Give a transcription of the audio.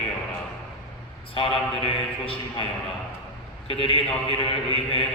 사람들을 조심하여라. 그들이 너희를 의회.